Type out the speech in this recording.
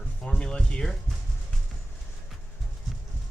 Formula here.